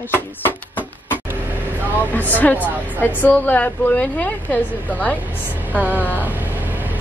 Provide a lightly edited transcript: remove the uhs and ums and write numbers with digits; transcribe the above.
My shoes. It's all blue in here because of the lights.